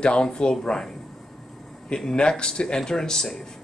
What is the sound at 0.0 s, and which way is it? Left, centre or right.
Speech, centre.